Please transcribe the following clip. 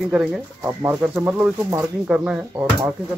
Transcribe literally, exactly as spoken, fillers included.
करेंगे आप मार्कर से, मतलब इसको मार्किंग करना है। और मार्किंग।